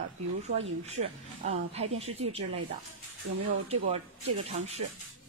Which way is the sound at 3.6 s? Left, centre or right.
Centre.